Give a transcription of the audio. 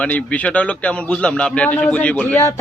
মানে বিষয়টা হলো কেমন বুঝলাম না, আপনি একটু বুঝিয়ে বলবেন।